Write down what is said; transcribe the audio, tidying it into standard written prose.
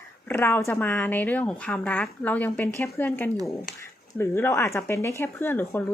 เราจะมาในเรื่องของความรัก เรายังเป็นแค่เพื่อนกันอยู่ หรือเราอาจจะเป็นได้แค่เพื่อนหรือคนรู้